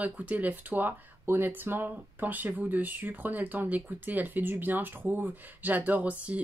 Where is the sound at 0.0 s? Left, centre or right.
Centre.